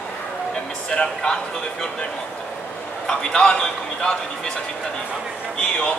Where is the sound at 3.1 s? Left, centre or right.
Centre.